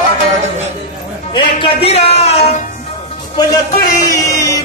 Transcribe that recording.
ای قدیره خپله کړي.